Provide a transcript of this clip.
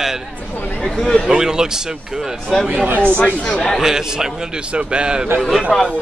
But we don't look so good. But we look so, yeah, it's like we're gonna do so bad. But we look.